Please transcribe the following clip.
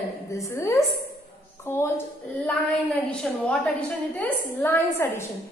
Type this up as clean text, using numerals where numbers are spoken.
This is called line addition. What addition it is? Lines addition.